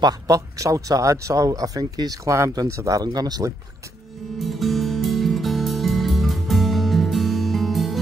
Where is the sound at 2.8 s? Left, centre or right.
Right.